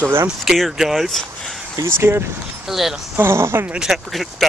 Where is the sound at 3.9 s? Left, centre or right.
Centre.